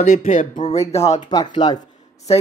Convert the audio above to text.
Appear, bring the heart back to life.